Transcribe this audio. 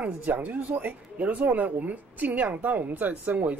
样子讲，就是说，有的时候呢，我们尽量，当然我们在身为。